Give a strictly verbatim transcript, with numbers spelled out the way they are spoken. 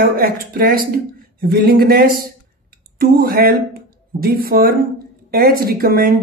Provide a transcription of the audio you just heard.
Have expressed willingness to help the firm as recommended.